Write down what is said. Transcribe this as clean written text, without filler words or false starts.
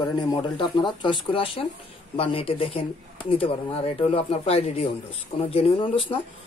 পারেন। এই মডেলটা আপনারা চয়েস করে আসেন বা নেটে দেখেন নিতে পারেন। আর এটা হলো আপনার প্রাইরেডি উইন্ডোজ, কোনো জেনুইন উইন্ডোজ না।